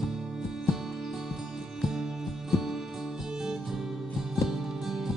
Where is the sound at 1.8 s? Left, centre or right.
Centre.